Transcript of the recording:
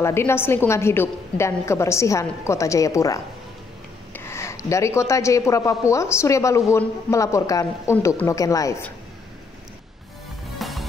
Dinas Lingkungan Hidup dan Kebersihan Kota Jayapura. Dari Kota Jayapura, Papua, Surya Balubun melaporkan untuk Noken Live.